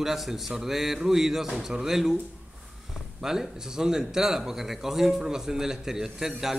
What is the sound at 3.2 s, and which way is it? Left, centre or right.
A man's voice, centre.